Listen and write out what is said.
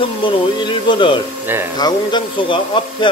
번호 1번을 네. 가공장소가 앞에.